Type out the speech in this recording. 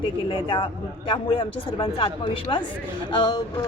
ते केलं आहे. त्यामुळे आमच्या सर्वांचा आत्मविश्वास.